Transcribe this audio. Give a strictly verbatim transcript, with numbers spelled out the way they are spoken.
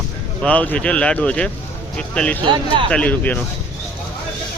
ભાવ છે છે લાડવો છે એકતાલીસો એકતાલીસ રૂપિયાનો.